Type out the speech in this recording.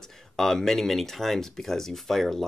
Many, many times because you fire